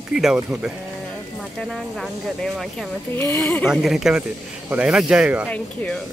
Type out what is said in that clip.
ක්‍රීඩාවද හොඳ? මට නම් රංගනය මං කැමතියි. රංගනය කැමතියි. හොඳයි, එහෙනම් ජය වේවා. Thank you.